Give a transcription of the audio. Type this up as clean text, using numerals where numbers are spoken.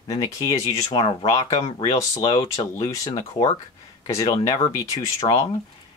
Then the key is you just want to rock them real slow to loosen the cork, because it'll never be too strong.